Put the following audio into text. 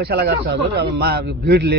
पैसा लाग्छ हजुर, अब भिडले।